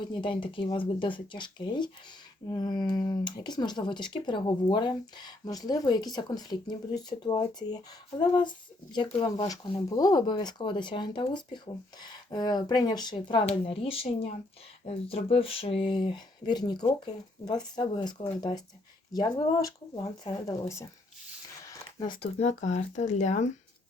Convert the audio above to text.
Сьогодні день такий у вас буде досить тяжкий. Якісь, можливо, тяжкі переговори, можливо, якісь конфліктні будуть ситуації, але вас, як би вам важко не було, ви обов'язково досягнете успіху, прийнявши правильне рішення, зробивши вірні кроки, у вас все обов'язково вдасться. Як би важко, вам це не вдалося. Наступна карта для